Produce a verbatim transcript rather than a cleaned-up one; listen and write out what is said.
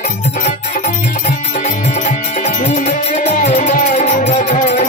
(no speech)